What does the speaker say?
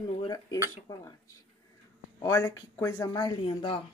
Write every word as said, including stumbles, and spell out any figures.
Cenoura e chocolate. Olha que coisa mais linda, ó.